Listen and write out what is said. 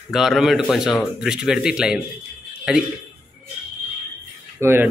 Government కొంచెం దృష్టి పెడితే ఇట్లా అయింది అది.